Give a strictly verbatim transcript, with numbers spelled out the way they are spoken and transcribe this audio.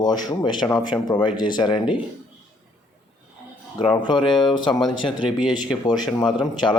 Washroom western option provide చేశారండి. Ground floor సంబంధించిన three BHK portion మాత్రం చాలా.